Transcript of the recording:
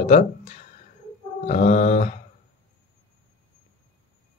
त?